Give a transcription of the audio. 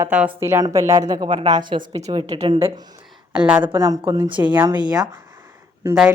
അവസ്ഥയിലാണ് ഇപ്പോൾ എല്ലാവരും എന്നൊക്കെ പറഞ്ഞിട്ട് ആശ്വസിപ്പിച്ച് വിട്ടിട്ടുണ്ട്. അല്ലാതെ ഇപ്പോൾ നമുക്കൊന്നും ചെയ്യാൻ വയ്യ. എന്തായാലും.